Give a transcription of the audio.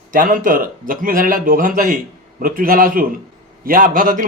त्यानंतर जखमी झालेल्या दोघांचाही मृत्यू झाला असून या अपघातातील.